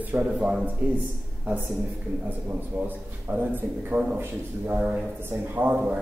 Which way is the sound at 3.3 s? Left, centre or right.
Right.